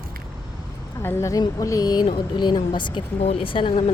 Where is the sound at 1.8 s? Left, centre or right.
Left.